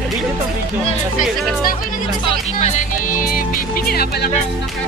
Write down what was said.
Video to, video. Sige, Sa gitna. Uy, nandito sa gitna. Pogi pala ni Bibi, kaya pala.